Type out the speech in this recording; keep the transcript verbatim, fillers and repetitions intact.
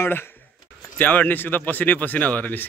त्यहाँबाट निस्किँदा पसिनै पसिना भएर निस्क्यो।